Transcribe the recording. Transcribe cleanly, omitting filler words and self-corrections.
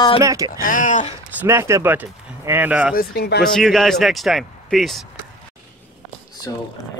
Smack it. Smack that button. And we'll see you guys next time. Peace. So I